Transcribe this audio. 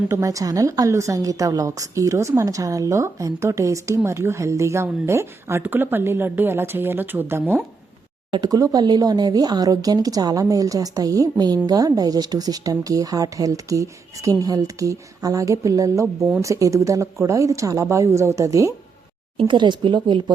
To my channel Allu Sangeetha vlogs. ఈరోజు మన ఛానల్లో ఎంతో టేస్టీ మరియు హెల్దీగా ఉండే అటుకుల పల్లి లడ్డు ఎలా చేయాలో చూద్దాము. అటుకులు పల్లీలు అనేవి ఆరోగ్యానికి చాలా మేలు చేస్తాయి. మెయిన్గా డైజెస్టివ్ సిస్టమ్కి, హార్ట్ హెల్త్కి, స్కిన్ హెల్త్కి, అలాగే పిల్లల్లో బోన్స్ ఎదుగుదలకు కూడా ఇది చాలా బాగా యూజ్ అవుతుంది. ఇంకా రెసిపీలోకి వెళ్ళిపోదాం.